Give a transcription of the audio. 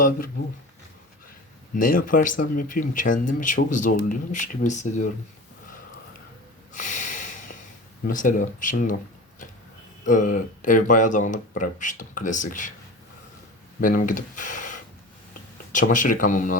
Tabir bu. Ne yaparsam yapayım kendimi çok zorluyormuş gibi hissediyorum. Mesela şimdi evi bayağı dağınık bırakmıştım, klasik. Benim gidip çamaşır yıkamam lazım.